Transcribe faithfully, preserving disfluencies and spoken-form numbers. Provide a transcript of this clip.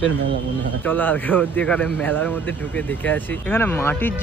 মেলা মনে হয়। চলো আজকে অব্দি এখানে মেলার মধ্যে ঢুকে দেখে আসি। এখানে মাটির।